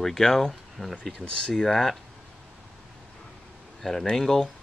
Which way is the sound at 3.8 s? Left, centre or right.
Centre.